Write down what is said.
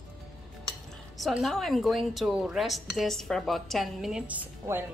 So now I'm going to rest this for about 10 minutes while